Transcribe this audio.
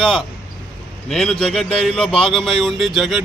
నేను జగత్ డైరీలో భాగమై ఉండి జగత్.